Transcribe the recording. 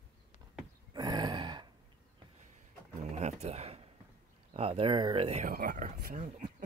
We'll have to. Ah, there they are. I found them.